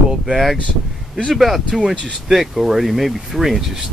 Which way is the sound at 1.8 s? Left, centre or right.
Centre.